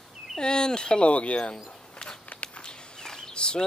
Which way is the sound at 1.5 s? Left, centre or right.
Left.